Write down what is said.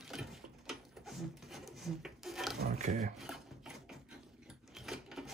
Okay.